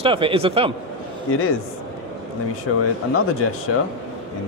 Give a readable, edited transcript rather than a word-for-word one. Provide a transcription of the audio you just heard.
Stuff. It is a thumb. It is. Let me show it another gesture. In